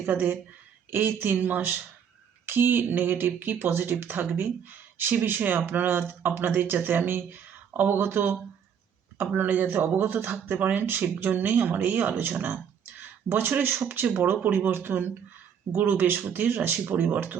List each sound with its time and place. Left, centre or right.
0.0 s speech: right